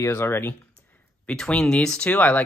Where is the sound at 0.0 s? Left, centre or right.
Centre.